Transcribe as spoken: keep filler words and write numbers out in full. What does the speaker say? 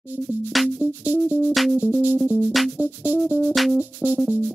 (no speech)